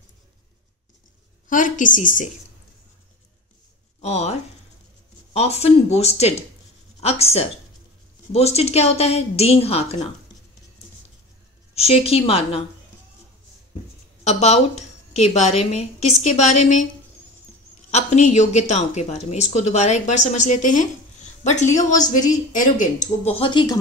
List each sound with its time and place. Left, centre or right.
1.5 s speech: left
4.0 s a woman's voice: left
11.7 s a woman's voice: left
14.2 s a woman's voice: left
17.9 s a woman's voice: left